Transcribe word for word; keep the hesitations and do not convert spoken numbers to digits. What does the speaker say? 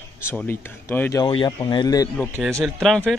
solita. Entonces ya voy a ponerle lo que es el transfer.